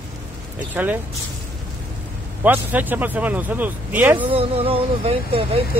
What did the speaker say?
Échale. ¿Cuántos se echa más o menos? ¿Unos 10? No, unos 20, 20.